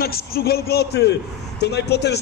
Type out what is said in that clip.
Na krzyżu Golgoty. To najpotężniejsze.